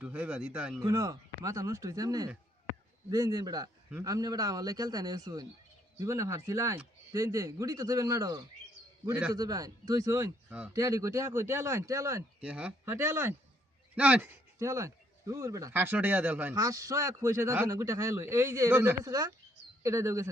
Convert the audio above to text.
একটু হেবা দিতা। কোন মাথা নষ্ট হইছে আমনে? দেন দেন বেটা। আপনি বেটা আমার লাই খেলতে নেই শুন, জীবনে ভাবছিলাই। দেন দেন, গুড়ি তো দেবেন মারো, গুড়ি তো দেবেন তুই শুন। টিয়াডি কই, টিয়া কই, টিয়া লইন, টিয়া লইন। কে? হ্যাঁ। হ্যাঁ, টিয়া লইন। না। টিয়া লইন দূর বেটা। 500 টাকা দেল ফাইন। 500 এক পয়সা যাচ্ছে না, গুটা খাই লই। এই যে এটা গেছে গা, এটা দেও গেছে।